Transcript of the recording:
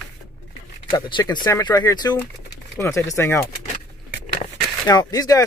Got the chicken sandwich right here too. We're gonna take this thing out. Now, these guys